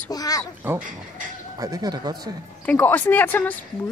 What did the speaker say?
Åh. Ej, det kan jeg da godt se. Den går sådan her, Thomas.